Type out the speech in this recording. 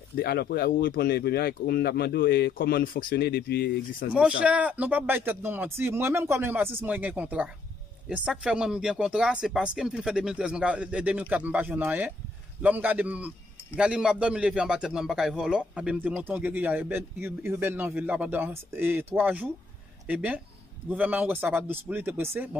Alò, ou reponn premye a, m ap mande w kòman nou fonksyone depi egzistans BSAP? Monchè, nou p ap bay tèt nou manti. Mwen menm kòm yon atis, mwen gen kontra. E sa k fè mwen m gen kontra, se paske m fin fè 2013, 2004 m pa jwenn anyen. Lò m gade m, Galil m ap dòmi leve anba tèt mwen m pa kay vòlò, enben m te monte yon geriya ibèn nan vil la pandan 3 jou. Ebyen, gouvènman an wè sa pa t dous pou li, te prese. Bon.